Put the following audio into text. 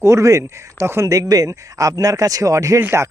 করবেন, তখন দেখবেন আপনার কাছে অঢেল টাকা।